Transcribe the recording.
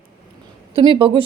तुम्ही बघू.